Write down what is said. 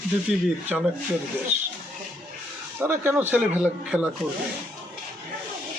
নীতিবিদ চাণক্যের দেশ, তারা কেন ছেলে খেলা করবে?